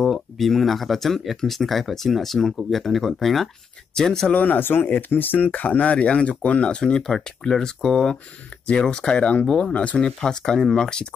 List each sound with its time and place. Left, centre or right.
0.0 s speech: centre
4.3 s speech: left
4.6 s speech: left
5.5 s speech: left
7.1 s speech: centre